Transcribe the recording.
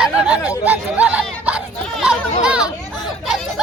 కూడా నేను తెచ్చుకోలేని పరిస్థితిలో ఉన్నా.